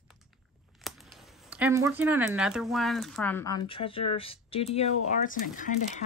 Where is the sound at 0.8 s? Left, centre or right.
Centre.